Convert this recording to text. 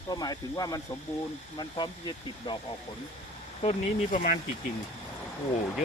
ก็หมายถึงว่ามันสมบูรณ์มันพร้อมที่จะติดดอกออกผล ต้นนี้มีประมาณกี่กิ่ง โอ้เยอะ